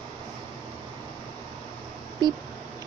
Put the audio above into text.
Beep.